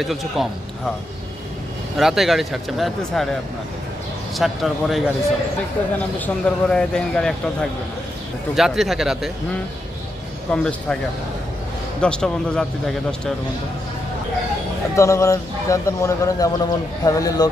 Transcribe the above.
চলছে কম। হ্যাঁ, রাতে গাড়ি ছাড়ছে? রাতে ছাড়ে আপনার 7টার পরেই গাড়ি চলে। দেখতেছেন আপনি সন্ধ্যার পরে দেখেন গাড়ি একটাও থাকবে না। যাত্রী থাকে রাতে? কম বেশ থাকে আপনার 10টা পর্যন্ত যাত্রী থাকে, 10টার পর্যন্ত। জনগণের জানতেন মনে করেন এমন এমন ফ্যামিলির লোক।